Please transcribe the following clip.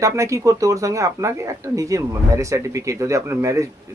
আপনাকে কি করতে ওর সঙ্গে আপনাকে একটা নিজের ম্যারেজ সার্টিফিকেট, যদি আপনার ম্যারেজ